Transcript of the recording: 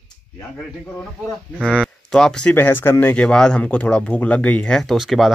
यहाँ ग्रेटिंग करो ना पूरा। हाँ। तो आपसी बहस करने के बाद हमको थोड़ा भूख लग गई है, तो उसके बाद।